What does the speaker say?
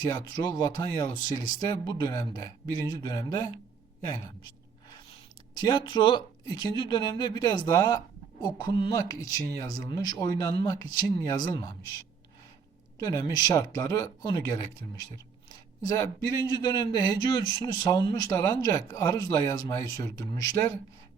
Tiyatro Vatan yahut Silistre bu dönemde, birinci dönemde yayınlanmıştır. Tiyatro ikinci dönemde biraz daha okunmak için yazılmış, oynanmak için yazılmamış. Dönemin şartları onu gerektirmiştir. Mesela birinci dönemde hece ölçüsünü savunmuşlar ancak aruzla yazmayı sürdürmüşler.